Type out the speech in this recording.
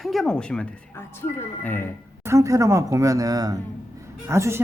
챙겨만 오시면 되세요. 아, 챙겨놓. 예. 상태로만 보면은 아주